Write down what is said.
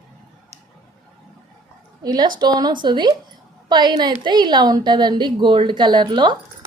ఇలా స్టోన్ వస్తుంది, పైన అయితే ఇలా ఉంటుందండి గోల్డ్ కలర్లో.